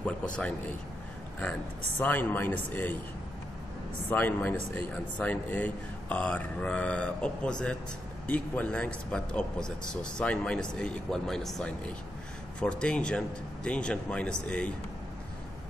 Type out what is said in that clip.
Equal cosine A, and sine minus A and sine A are opposite, equal lengths but opposite. So sine minus A equal minus sine A. For tangent, tangent minus A.